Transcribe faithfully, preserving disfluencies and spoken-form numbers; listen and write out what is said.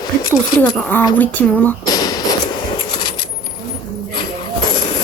또 소리가 나. 아, 우리 팀이구나.